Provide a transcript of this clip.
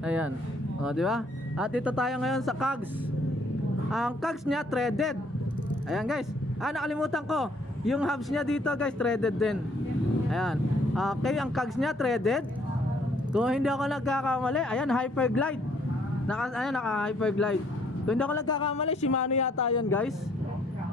Ayan. O, di ba? At dito tayo ngayon sa cogs. Ang cogs niya threaded. Ayan guys. Ah, nakalimutan ko. Yung hubs niya dito guys, threaded din. Ayan. Okay, ang cogs niya threaded. Kung hindi ako nagkakamali, ayan, hyperglide. Naka hyperglide. Kung hindi ako nagkakamali, Shimano yata yun guys.